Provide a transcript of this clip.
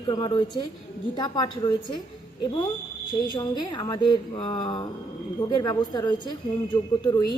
পরিক্রমা রয়েছে, গীতা পাঠ রয়েছে এবং সেই সঙ্গে আমাদের ভোগের ব্যবস্থা রয়েছে, হোম যজ্ঞ তো রয়েই।